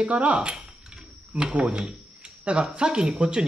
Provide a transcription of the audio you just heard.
から向こうに。だから先にこっちに。